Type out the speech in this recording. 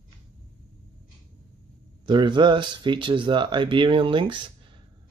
The reverse features the Iberian lynx.